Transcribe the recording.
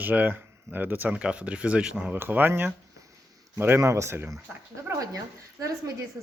Вже доцент кафедри фізичного виховання Марина Васильівна. Так, доброго дня. Зараз ми дійсно.